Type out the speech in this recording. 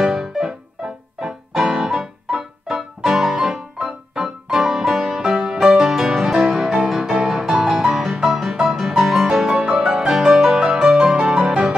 (no speech)